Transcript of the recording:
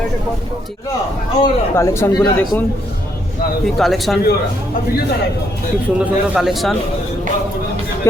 কালেকশানগুলো দেখুন, কি কালেকশান, খুব সুন্দর সুন্দর কালেকশান।